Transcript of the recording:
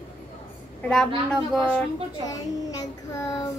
Ramnagar.